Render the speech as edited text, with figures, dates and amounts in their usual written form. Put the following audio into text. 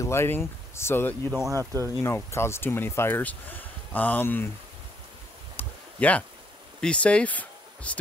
Lighting so that you don't have to, you know, cause too many fires. Yeah, be safe.